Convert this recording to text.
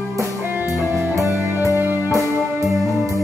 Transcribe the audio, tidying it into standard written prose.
(no speech)